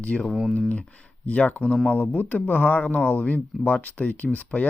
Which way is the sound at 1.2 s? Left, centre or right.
Left.